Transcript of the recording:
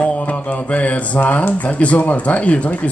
Born on the bad side. Thank you so much. Thank you. Thank you.